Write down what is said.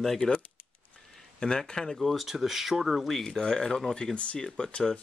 Negative. And that kind of goes to the shorter lead. I don't know if you can see it, but